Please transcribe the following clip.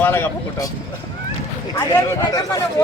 కప్పుకుంటాం. అదే విధంగా మన.